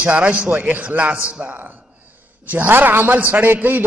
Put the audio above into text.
اشاره شوه اخلاص ته، چې هر عمل سړی کوي.